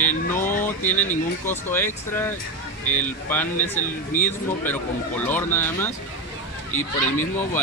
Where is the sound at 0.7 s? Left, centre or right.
Centre.